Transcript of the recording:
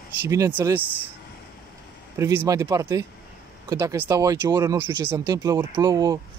Și bineînțeles, priviți mai departe, că dacă stau aici o oră nu știu ce se întâmplă, ori plouă.